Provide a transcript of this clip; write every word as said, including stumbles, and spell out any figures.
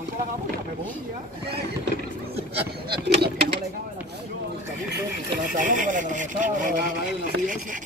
La capucha, me cogí ya. Que no le cabe la cabeza. Se la.